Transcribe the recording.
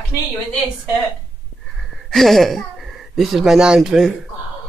I can hear you in this. This is my nan's room.